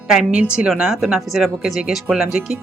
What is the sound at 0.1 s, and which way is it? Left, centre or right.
Speech, centre.